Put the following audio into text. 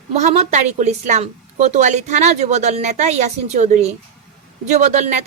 মোহাম্মদ তারিকুল ইসলাম, কোতোয়ালি থানা যুবদল নেতা ইয়াসিন চৌধুরী, যুবদল নেতা।